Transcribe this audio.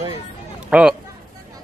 Oh.